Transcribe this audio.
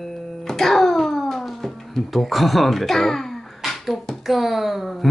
ガーン。ドカーンでしょ。ドッカーン。